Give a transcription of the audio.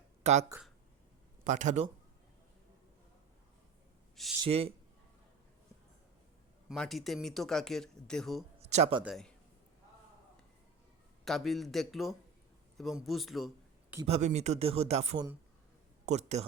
কাক পাঠালো। সে মাটিতে মৃত কাকের দেহ চাপা দেয়। কাবিল দেখল এবং বুঝলো কিভাবে মৃতদেহ দাফন করতে হয়।